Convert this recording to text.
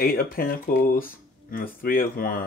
Eight of Pentacles and the Three of Wands.